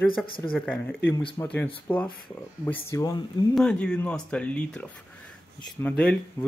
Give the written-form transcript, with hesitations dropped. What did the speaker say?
Рюкзак с рюкзаками. И мы смотрим сплав Бастион на 90 литров. Значит, модель вы